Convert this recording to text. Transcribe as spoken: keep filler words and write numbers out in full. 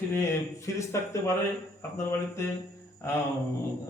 Fridge থাকতে পারে আপনার বাড়িতে।